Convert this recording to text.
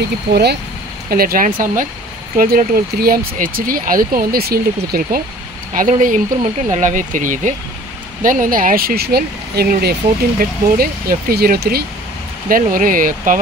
போகிற அந்த transformer 12012 3 amps HD, அதுக்கும் வந்து ஷீல்டு கொடுத்துருக்கோம். அதனுடைய இம்ப்ரூவ்மெண்ட்டும் நல்லாவே தெரியுது. தென் வந்து ஆஸ் யூஷுவல் எங்களுடைய 14 bed board FT03, தென் ஒரு பவர்.